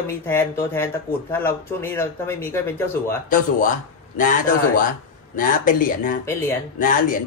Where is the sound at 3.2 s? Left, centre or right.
Left.